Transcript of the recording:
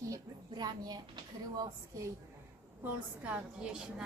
W Bramie Kryłowskiej, Polska wieś na